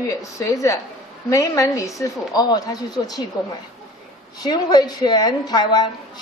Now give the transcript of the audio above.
月，随着梅门李师傅，哦，他去做气功哎，巡回全台湾。